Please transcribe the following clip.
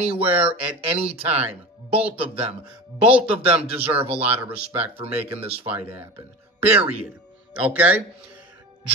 Anywhere at any time. Both of them. Both of them deserve a lot of respect for making this fight happen. Period. Okay?